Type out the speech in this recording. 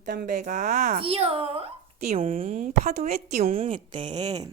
돛단배가 띠용. 띠용 파도에 띠용 했대.